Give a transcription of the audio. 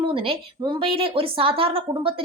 മുംബൈയിലെ ഒരു സാധാരണ കുടുംബത്തിൽ.